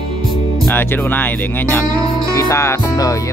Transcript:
Chế độ này để nghe nhạc guitar không lời.